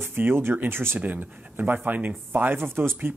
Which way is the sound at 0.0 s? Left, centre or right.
Right.